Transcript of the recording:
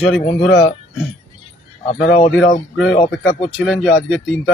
বন্ধুরা, আপনারা অধীর আগ্রহে অপেক্ষা করছিলেন যে আজকে 3 তারিখ।